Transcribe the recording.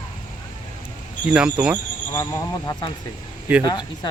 কি নাম তোমার? আমার মোহাম্মদ হাসান শেখ। কে হচ্ছে? ঈশা।